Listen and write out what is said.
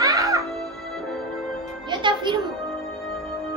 Yo te afirmo.